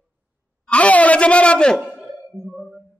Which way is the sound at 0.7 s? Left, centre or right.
Centre.